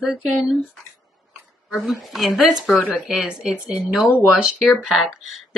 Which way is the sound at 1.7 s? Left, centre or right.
Centre.